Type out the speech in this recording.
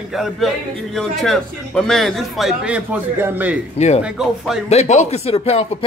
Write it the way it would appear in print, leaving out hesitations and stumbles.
Got a belt, he's a young champ. But man, this fight being posted got made. Yeah. Man, go fight. They both consider pound for pound.